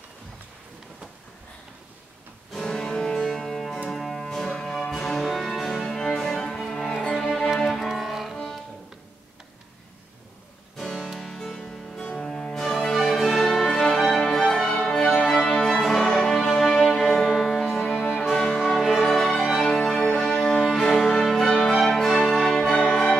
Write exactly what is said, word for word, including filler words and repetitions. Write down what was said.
(no speech)